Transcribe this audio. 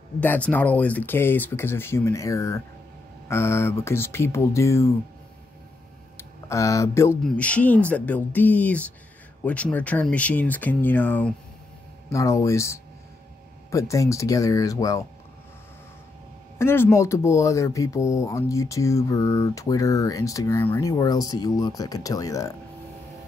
That's not always the case because of human error. Because people do build machines that build these, which in return machines can, you know, not always put things together as well. And there's multiple other people on YouTube or Twitter or Instagram or anywhere else that you look that could tell you that.